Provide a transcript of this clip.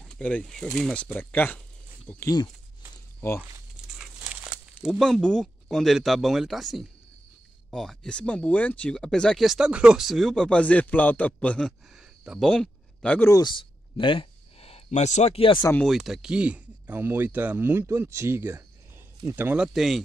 Pera aí, deixa eu vir mais pra cá um pouquinho. Ó, o bambu, quando ele tá bom, ele tá assim. Ó, esse bambu é antigo, apesar que esse tá grosso, viu? Pra fazer flauta pan, tá bom? Tá grosso, né? Mas só que essa moita aqui é uma moita muito antiga. Então ela tem.